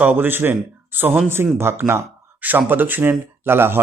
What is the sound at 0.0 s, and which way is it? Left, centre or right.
Speech, right.